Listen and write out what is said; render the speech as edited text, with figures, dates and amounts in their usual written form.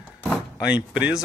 A empresa